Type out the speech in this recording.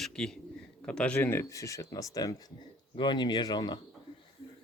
Katarzyny przyszedł następny. Goni mnie żona.